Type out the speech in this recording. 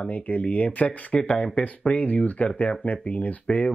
के लिए सेक्स के टाइम पे स्प्रेज यूज करते हैं अपने पीनिस पे।